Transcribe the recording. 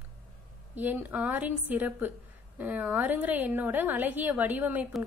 எண் 6இன் சிறப்பு. 6ங்கிற எண்ணோட அழகிய வடிவமைப்பு.